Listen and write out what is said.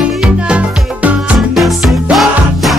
Thina.